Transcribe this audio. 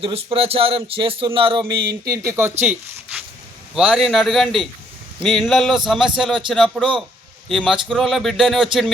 దుష్ప్రచారం చేస్తున్నారో మీ ఇంటింటికి వచ్చి వారిని అడగండి. మీ ఇండ్లల్లో సమస్యలు వచ్చినప్పుడు ఈ మచుకురోళ్ళ బిడ్డని వచ్చి.